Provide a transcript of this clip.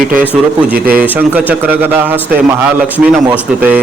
पीठे सुरपूजिते शंखचक्र गदाहस्ते महालक्ष्मी नमोस्तुते.